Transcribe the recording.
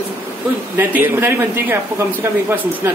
कोई नैतिक जिम्मेदारी बनती है कि आपको कम से कम एक बार सूचना।